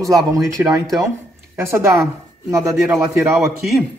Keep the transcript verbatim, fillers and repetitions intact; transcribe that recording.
Vamos lá, vamos retirar então. Essa da nadadeira lateral aqui,